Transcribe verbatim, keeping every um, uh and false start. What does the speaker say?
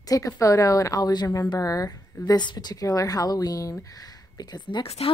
take a photo and always remember this particular Halloween, because next